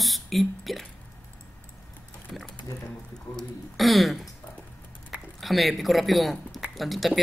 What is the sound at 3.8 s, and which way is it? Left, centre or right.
Speech, centre.